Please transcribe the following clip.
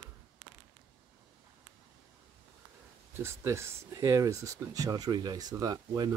Just this here is the split charge relay, so that when